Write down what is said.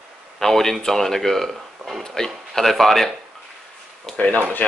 然后我已经装了那个保护罩，哎，它在发亮。OK，那我们现在。